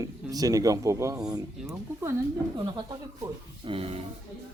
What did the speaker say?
Sinigang po ba? O ano? Ewan ko pa, nandun po, nakatakip po eh. Mm.